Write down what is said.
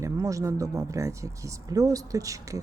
Можна додати якісь блёсточки.